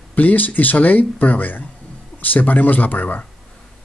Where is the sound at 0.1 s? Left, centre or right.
Left.